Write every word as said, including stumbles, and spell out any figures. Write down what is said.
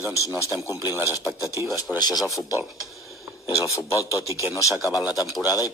Doncs no estem complint les expectatives, però això és el futbol. És el futbol, tot i que no s'ha acabat la temporada. I